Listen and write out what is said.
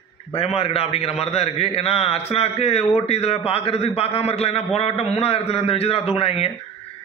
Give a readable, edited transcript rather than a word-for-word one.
பயமாக இருக்குடா அப்படிங்கிற மாதிரி தான் இருக்குது. ஏன்னா அர்ச்சனாவுக்கு ஓட்டு இதில் பார்க்குறதுக்கு பார்க்காம இருக்கலாம். ஏன்னா போன வட்டம் 3வது இடத்துல இருந்த விசித்ரா தூக்குனாங்க.